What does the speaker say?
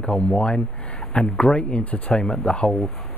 On wine and great entertainment the whole